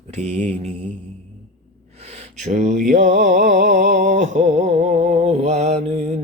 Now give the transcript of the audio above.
주 여호와는.